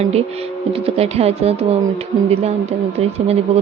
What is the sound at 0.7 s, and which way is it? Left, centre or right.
Speech, right.